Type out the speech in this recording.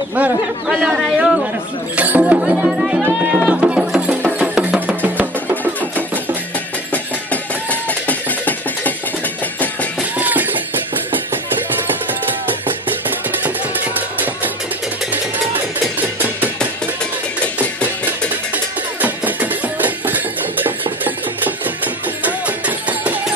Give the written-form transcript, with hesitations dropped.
मार।